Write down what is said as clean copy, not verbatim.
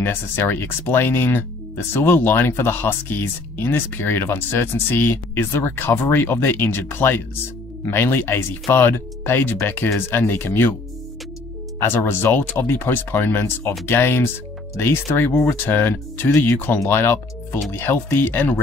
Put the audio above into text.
Necessary explaining, the silver lining for the Huskies in this period of uncertainty is the recovery of their injured players, mainly Azzi Fudd, Paige Bueckers and Nika Mühl. As a result of the postponements of games, these three will return to the UConn lineup fully healthy and